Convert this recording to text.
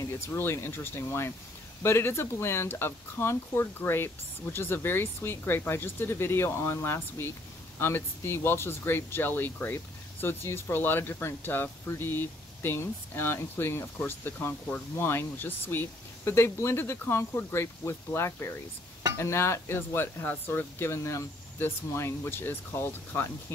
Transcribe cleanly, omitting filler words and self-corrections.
It's really an interesting wine. But it is a blend of Concord grapes, which is a very sweet grape. I just did a video on last week. It's the Welch's grape jelly grape. So it's used for a lot of different fruity things, including, of course, the Concord wine, which is sweet. But they've blended the Concord grape with blackberries, and that is what has sort of given them this wine, which is called Cotton Candy.